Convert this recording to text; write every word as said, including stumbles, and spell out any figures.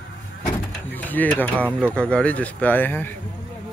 ये रहा हम लोग का गाड़ी जिस पे आए हैं।